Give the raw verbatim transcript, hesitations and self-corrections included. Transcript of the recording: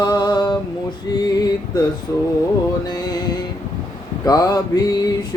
मुशीत सोने का भीष.